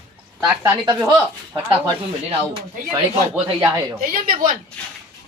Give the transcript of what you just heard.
તાકતા નહીં તમે હો, ફટાફટ હું મેલીને આવું. ઘડીકમાં ઊભો થઈ જાય. થઈ ગયો બે ફોન.